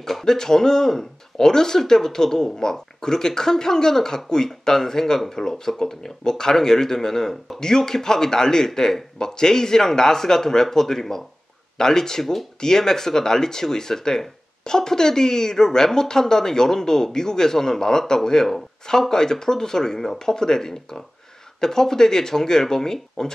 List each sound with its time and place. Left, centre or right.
0.0 s speech: centre
0.3 s speech: centre
12.2 s speech: centre
12.5 s speech: centre